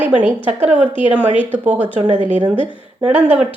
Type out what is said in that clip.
வாலிபனை சக்கரவர்த்தியிடம் அழைத்து போகச் சொன்னதிலிருந்து நடந்தவற்றை.